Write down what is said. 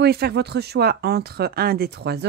Pouvez faire votre choix entre un des trois.